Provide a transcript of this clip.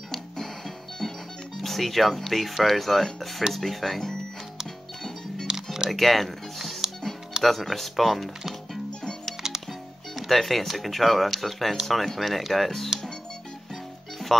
C jumps, B throws like a frisbee thing. But again, it doesn't respond. I don't think it's a controller, because I was playing Sonic a minute ago, it's fine.